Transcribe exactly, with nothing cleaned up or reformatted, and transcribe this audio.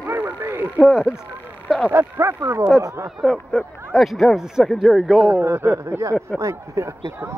Fine with me. That's, that's preferable. That's, that, that actually kind of a secondary goal. Yeah, like, yeah.